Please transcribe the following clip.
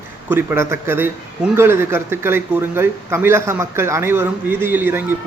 குறிப்பிடத்தக்கது. உங்களது கருத்துக்களை கூறுங்கள். தமிழக மக்கள் அனைவரும் வீதியில் இறங்கி.